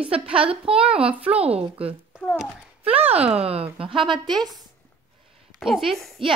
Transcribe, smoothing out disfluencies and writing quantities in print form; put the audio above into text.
It's a tadpole or frog? Frog. Frog. How about this? Is it? Yeah.